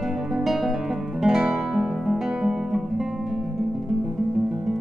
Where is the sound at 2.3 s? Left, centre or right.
Centre.